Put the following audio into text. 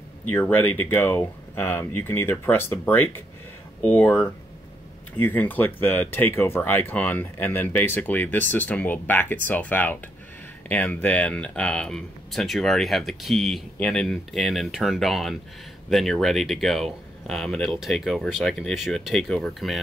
You're ready to go. You can either press the brake or you can click the takeover icon, and then basically this system will back itself out. And then since you've already have the key in and turned on, then you're ready to go, and it'll take over. So I can issue a takeover command.